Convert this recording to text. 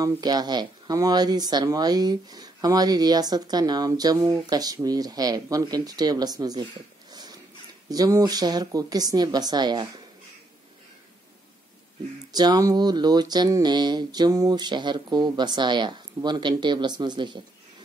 क्या है? हमारी रियासत का नाम जम्मू कश्मीर है। बन टेबलस मज लिखित। जम्मू शहर को किसने बसाया? जाम्बू लोचन ने जम्मू शहर को बसाया। बन टेबलस मज लिखित।